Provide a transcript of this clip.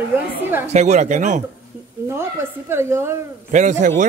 Yo sí va. ¿Segura que no? No, pues sí, pero yo... Pero segura.